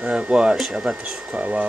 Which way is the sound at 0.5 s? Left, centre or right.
Centre.